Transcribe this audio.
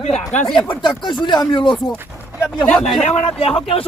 અરે પણ ટક્કર શું લે આમ મેલો છો? લડ્યાવાળા બેહો કેવું?